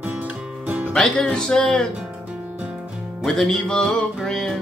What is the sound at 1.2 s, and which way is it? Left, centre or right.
Speech, centre.